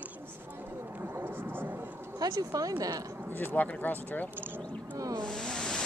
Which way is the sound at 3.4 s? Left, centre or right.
Left.